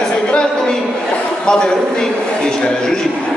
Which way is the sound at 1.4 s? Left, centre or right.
Left.